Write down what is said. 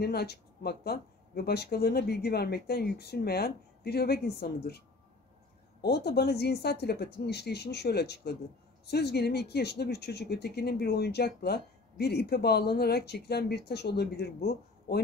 Açık tutmaktan ve başkalarına bilgi vermekten yüksünmeyen bir öbek insanıdır. Ota bana zihinsel telepatinin işleyişini şöyle açıkladı. Söz gelimi 2 yaşında bir çocuk, ötekinin bir oyuncakla bir ipe bağlanarak çekilen bir taş olabilir bu.